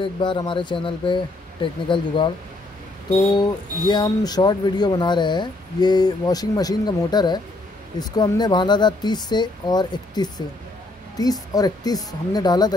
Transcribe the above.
एक बार हमारे चैनल पे टेक्निकल जुगाड़। तो ये हम शॉर्ट वीडियो बना रहे हैं। ये वॉशिंग मशीन का मोटर है, इसको हमने बांधा था 30 से और 31 से। 30 और 31 हमने डाला था।